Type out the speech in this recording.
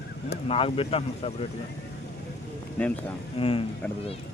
నాకు పెట్టు అంటున్నా సపరేట్గా. నేమ్స్. పెడతా.